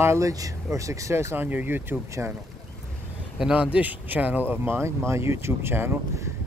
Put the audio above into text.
Mileage or success on your YouTube channel. And on this channel of mine, my YouTube channel,